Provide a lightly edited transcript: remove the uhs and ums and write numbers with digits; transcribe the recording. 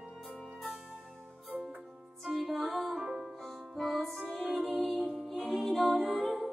一番星に祈る。